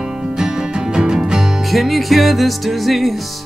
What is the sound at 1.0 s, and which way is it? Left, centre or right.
Music, centre.